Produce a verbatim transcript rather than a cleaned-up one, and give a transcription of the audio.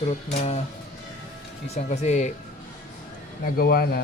Route na minsan kasi nagawa na.